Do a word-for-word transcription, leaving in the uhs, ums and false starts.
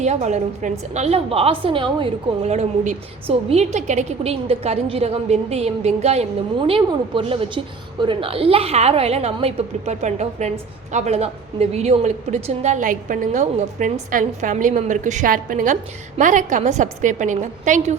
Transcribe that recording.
வளரும் ஃப்ரெண்ட்ஸ். நல்ல வாசனையாகவும் இருக்கும் உங்களோட முடி. ஸோ வீட்டில் கிடைக்கக்கூடிய இந்த கருஞ்சீரகம், வெந்தயம், வெங்காயம், இந்த மூணே மூணு பொருளை வச்சு ஒரு நல்ல ஹேர் ஆயிலை நம்ம இப்போ ப்ரிப்பேர் பண்ணிட்டோம் ஃப்ரெண்ட்ஸ். அவ்வளோதான். இந்த வீடியோ உங்களுக்கு பிடிச்சிருந்தா லைக் பண்ணுங்கள், உங்கள் friends and family மெம்பருக்கு share பண்ணுங்கள், மறக்காமல் சப்ஸ்கிரைப் பண்ணிடுங்க. Thank you.